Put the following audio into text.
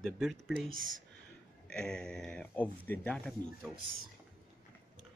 The birthplace of the Dada mythos.